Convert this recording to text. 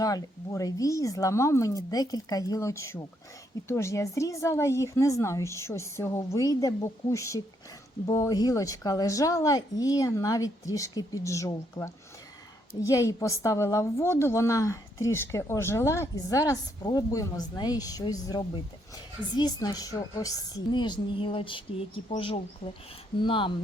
Жаль, буревій зламав мені декілька гілочок. І тож я зрізала їх, не знаю, що з цього вийде, бо гілочка лежала і навіть трішки піджовкла. Я її поставила в воду, вона трішки ожила, і зараз спробуємо з неї щось зробити. Звісно, що ось ці нижні гілочки, які пожовкли, нам